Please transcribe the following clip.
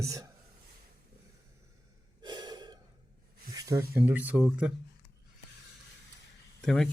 3-4 gündür soğukta. Demek.